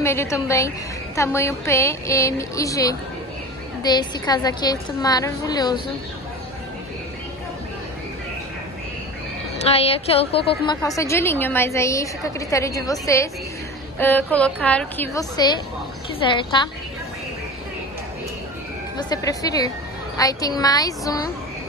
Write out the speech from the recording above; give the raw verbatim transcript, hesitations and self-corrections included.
Vermelho também, tamanho P, M e G. Desse casaqueto maravilhoso. Aí aqui ela colocou com uma calça de linha, mas aí fica a critério de vocês uh, colocar o que você quiser, tá? O que você preferir. Aí tem mais um.